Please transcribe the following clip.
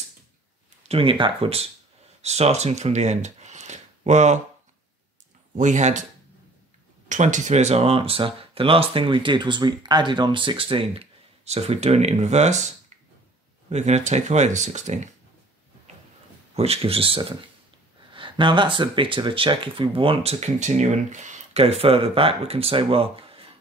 Doing it backwards, starting from the end. Well, we had 23 as our answer. The last thing we did was we added on 16. So if we're doing it in reverse, we're going to take away the 16, which gives us 7. Now that's a bit of a check. If we want to continue and go further back, we can say, well,